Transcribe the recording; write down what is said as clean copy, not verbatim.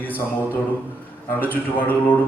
ഈ സമൂഹത്തോടും ആളുടെ ചുറ്റുപാടുകളോടും.